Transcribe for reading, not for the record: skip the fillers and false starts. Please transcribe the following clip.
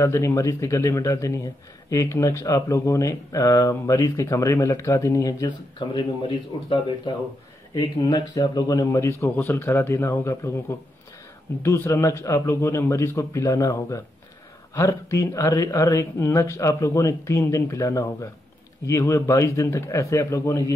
देनी, मरीज़ के गले में डाल देनी है। एक नक्श आप लोगों ने मरीज़ के कमरे में लटका देनी है, जिस कमरे में मरीज़ उठता बैठता हो। एक नक्श से आप लोगों ने मरीज़ को गुस्ल करा देना होगा आप लोगों को। दूसरा नक्श आप लोगों ने मरीज़ को पिलाना होगा। हर एक नक्श आप लोगों ने 3 दिन पिलाना होगा। ये हुए 22 दिन तक ऐसे आप लोगों ने ये।